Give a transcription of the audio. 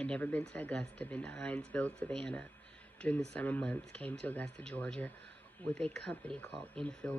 I'd never been to Augusta, been to Hinesville, Savannah during the summer months, came to Augusta, Georgia with a company called Infield